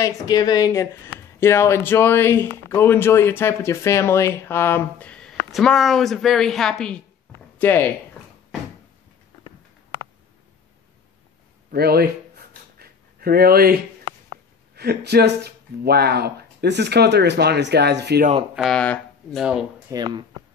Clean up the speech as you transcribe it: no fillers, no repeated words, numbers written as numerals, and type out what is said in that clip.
Thanksgiving, and, you know, go enjoy your time with your family. Tomorrow is a very happy day. Really? Really? Just wow. This is Code 3 Responders, guys, if you don't know him.